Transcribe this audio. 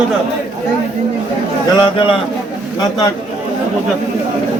জেলা জেলা।